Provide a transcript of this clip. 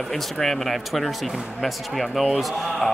Instagram and I have Twitter, so you can message me on those.